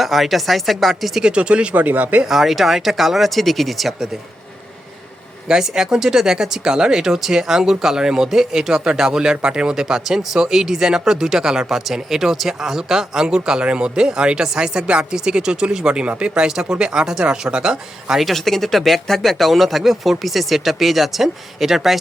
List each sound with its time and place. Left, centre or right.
0.0 s speech: centre
1.2 s speech: right
1.7 s speech: right
2.2 s speech: centre
5.5 s speech: centre
16.5 s speech: centre
18.2 s speech: centre